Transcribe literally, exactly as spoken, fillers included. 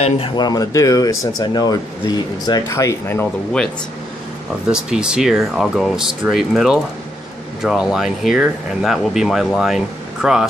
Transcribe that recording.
And what I'm gonna do is, since I know the exact height and I know the width of this piece here, I'll go straight middle, draw a line here, and that will be my line across.